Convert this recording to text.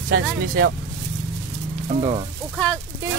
साइन्सनि सायाव। अखा दै।